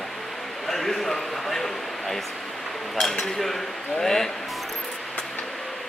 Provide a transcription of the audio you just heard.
나 여기서 가봐요. 알겠습니다. 감사합니다. 네.